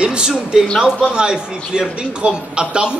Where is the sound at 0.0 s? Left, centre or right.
Centre.